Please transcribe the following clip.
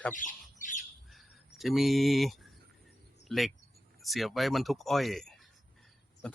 ครับ จะมี เหล็กเสียบไว้บรรทุกอ้อย